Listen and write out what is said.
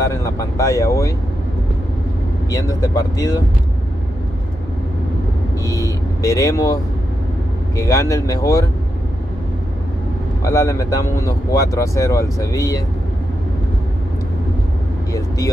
En la pantalla hoy viendo este partido y veremos que gane el mejor. Ojalá le metamos unos 4-0 al Sevilla y el tío.